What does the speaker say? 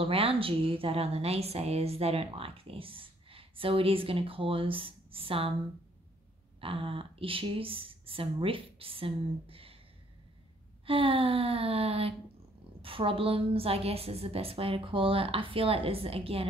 Around you that are the naysayers, they don't like this. So it is going to cause some issues, some rifts, some problems, I guess is the best way to call it. I feel like there's, again,